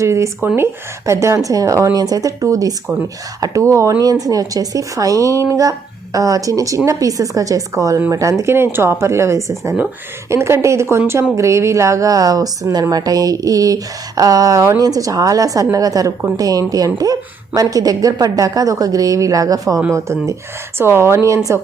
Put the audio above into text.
తీసుకోండి, పెద్ద ఆనియన్స్ అయితే 2 తీసుకోండి. ఆ 2 ఆనియన్స్ని వచ్చేసి ఫైన్గా చిన్న చిన్న పీసెస్గా చేసుకోవాలన్నమాట. అందుకే నేను చాపర్లో వేసేసాను, ఎందుకంటే ఇది కొంచెం గ్రేవీ లాగా వస్తుందన్నమాట. ఈ ఆనియన్స్ చాలా సన్నగా తరుక్కుంటే ఏంటి అంటే మనకి దగ్గర పడ్డాక అది ఒక గ్రేవీ లాగా ఫామ్ అవుతుంది. So onions.